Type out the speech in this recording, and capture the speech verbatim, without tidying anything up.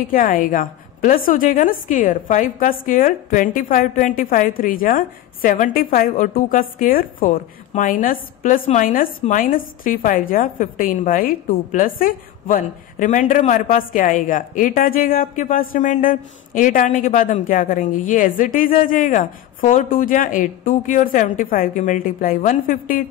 क्या आएगा, प्लस हो जाएगा ना स्क्वायर, फाइव का square twenty five, twenty five three जा सेवेंटी फाइव और टू का square four, minus plus minus minus three five जा fifteen by two plus one. Remainder हमारे पास क्या आएगा, एट आ जाएगा आपके पास रिमाइंडर। एट आने के बाद हम क्या करेंगे, ये as it is आ जाएगा, फोर टू जा एट, टू की और सेवेंटी फाइव की multiply one fifty.